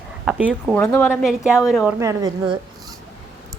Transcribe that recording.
അപ്പോൾ ഈ കൂണെന്ന് പറയുമ്പോൾ എനിക്ക് ആ ഒരു ഓർമ്മയാണ് വരുന്നത്.